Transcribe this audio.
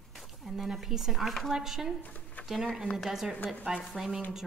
And then a piece in our collection, Dinner in the Desert Lit by Flaming